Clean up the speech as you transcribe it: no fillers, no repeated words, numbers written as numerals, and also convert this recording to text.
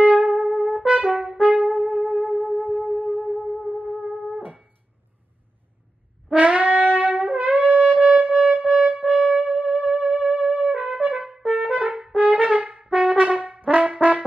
(no speech)